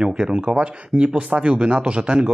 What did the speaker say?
ukierunkować, nie postawiłby na to, że ten